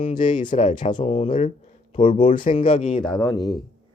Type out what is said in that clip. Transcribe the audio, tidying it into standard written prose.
형제 이스라엘 자손을 돌볼 생각이 나더니.